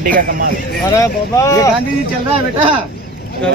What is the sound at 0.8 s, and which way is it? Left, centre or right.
Speech, centre.